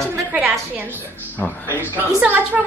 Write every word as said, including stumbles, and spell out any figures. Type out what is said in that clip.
The Kardashians. Oh. Thank you so much for